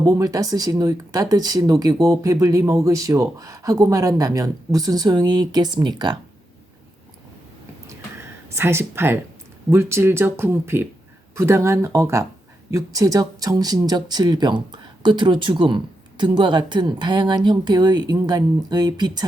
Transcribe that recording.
몸을 따뜻이 녹이고 배불리 먹으시오 하고 말한다면 무슨 소용이 있겠습니까? 48. 물질적 궁핍, 부당한 억압, 육체적 정신적 질병, 끝으로 죽음 등과 같은 다양한 형태의 인간의 비참.